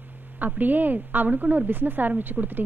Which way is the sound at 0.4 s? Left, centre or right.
Right.